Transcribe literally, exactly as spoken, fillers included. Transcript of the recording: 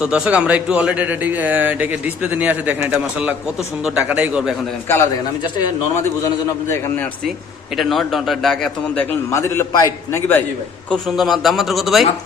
তো দর্শক, আমরা একটু অলরেডি এটাকে ডিসপ্লেতে নিয়ে আসে। দেখেন, এটা মাশাআল্লাহ কত সুন্দর ডাকাটাই করবে। এখন দেখেন, কালার দেখেন। আমি জাস্ট নরমাদি বোঝানোর জন্য আপনাদের এখানে আসছি। এটা নট নটার ডাক এতক্ষণ দেখলেন, মাদির হলো পাইট নাকি ভাই? জি ভাই। খুব সুন্দর। দাম মাত্র কত ভাই?